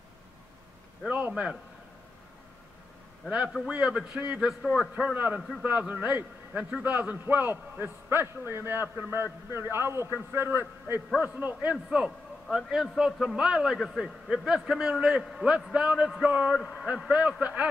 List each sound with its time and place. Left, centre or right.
1.0 s a man's voice: centre
3.6 s a man's voice: centre; by 11.0 s right
11.1 s a man's voice: centre
11.9 s a man's voice: centre
16.5 s a man's voice: centre
17.1 s a man's voice: centre